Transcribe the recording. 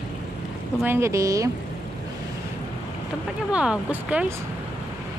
Lumayan gede. Tempatnya bagus guys.